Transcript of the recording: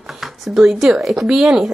Simply do it. It could be anything.